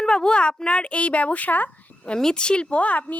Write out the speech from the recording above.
বাবু, আপনার এই ব্যবসা মৃৎশিল্প আপনি